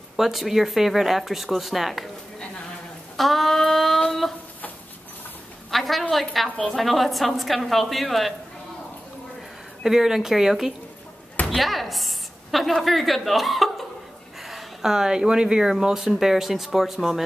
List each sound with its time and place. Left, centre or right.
0.1 s speech: centre
3.2 s female singing: centre
5.7 s a woman's voice: centre
9.8 s a woman's voice: centre